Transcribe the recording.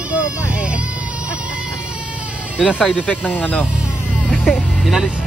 Goma eh. Yun ang side effect ng ano. Inalis.